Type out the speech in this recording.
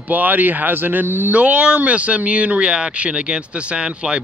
Body has an enormous immune reaction against the sandfly.